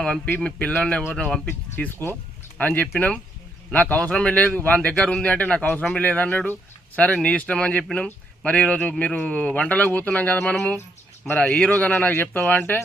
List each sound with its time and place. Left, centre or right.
0.3 s speech: centre
1.7 s speech: left